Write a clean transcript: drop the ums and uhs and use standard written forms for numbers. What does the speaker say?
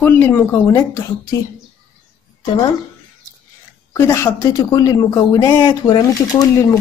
كل المكونات تحطيها. تمام كده، حطيتي كل المكونات ورميتي كل.